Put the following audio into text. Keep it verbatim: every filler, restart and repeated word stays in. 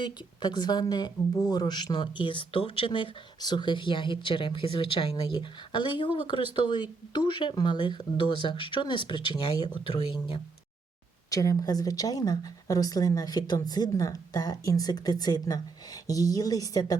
Так зване борошно із товчених сухих ягід черемхи звичайної, але його використовують в дуже малих дозах, що не спричиняє отруєння. Черемха звичайна – рослина фітонцидна та інсектицидна. Її листя та